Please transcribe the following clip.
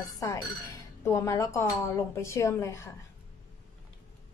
ใส่ตัวมะละกอลงไปเชื่อมเลยค่ะ